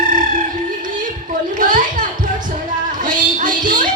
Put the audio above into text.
গিৰিপ কলিমতী কাঠৰ চৰাই। ঐ গিৰি।